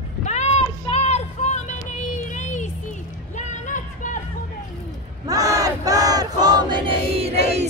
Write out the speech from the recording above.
مرگ بر خامنه ای رئیسی، لعنت بر خمینی. مرگ بر خامنه ای.